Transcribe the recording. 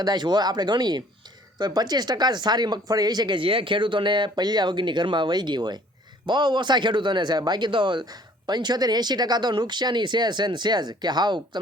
કદાચ હોય આપણે ગણીએ તો 25% જ સારી મગફળી એ છે કે જે ખેડૂતોને પલ્યા વગરની ઘરમાં વહી ગઈ હોય. બહુ ઓછા ખેડૂતોને છે, બાકી તો 75-80% તો નુકસાની છે છે ને છે જ કે હાવ.